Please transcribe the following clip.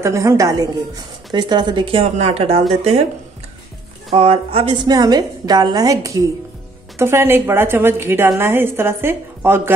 में हम डालेंगे। तो इस तरह से देखिए हम अपना आटा डाल देते हैं और अब इसमें हमें डालना है घी। तो फ्रेंड एक बड़ा चम्मच घी डालना है इस तरह से और।